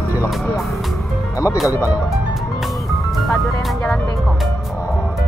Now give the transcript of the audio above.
Cilok. Iya. Emang tinggal di mana, Mbak? Di Padurenan Jalan Bengkong. Oh.